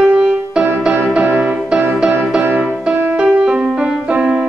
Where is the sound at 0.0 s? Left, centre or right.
Centre.